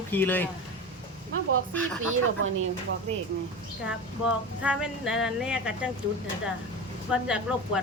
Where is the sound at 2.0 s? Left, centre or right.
Right.